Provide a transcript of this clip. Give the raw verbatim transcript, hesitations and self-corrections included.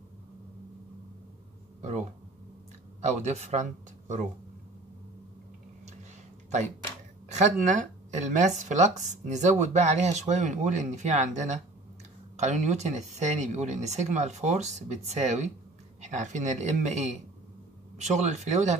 Rho أو different rho. طيب، خدنا ال mass flux، نزود بقى عليها شوية ونقول ان في عندنا قانون نيوتن الثاني بيقول ان sigma ال force بتساوي، إحنا عارفين ان ال M A شغل ال fluid.